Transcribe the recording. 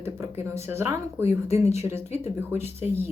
Ти прокинувся зранку, і години через дві тобі хочеться їсти.